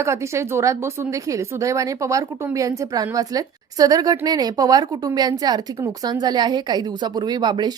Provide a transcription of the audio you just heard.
अतिशय जोरात बसून देखील सुदैवाने पवार कुटुंबियांचे प्राण वाचलेत. सदर घटनेने पवार कुटुंबियांचे आर्थिक नुकसान झाले आहे. काही दिवसापूर्वी.